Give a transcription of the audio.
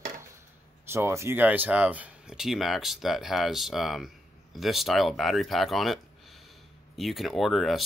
So if you guys have a TMAX that has this style of battery pack on it, you can order a